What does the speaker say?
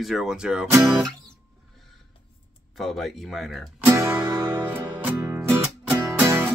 0 1 0, followed by E minor.